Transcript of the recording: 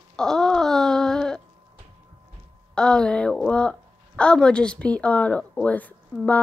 Okay, well, I'm gonna just be on with my.